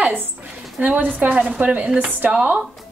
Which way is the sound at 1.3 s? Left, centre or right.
Centre.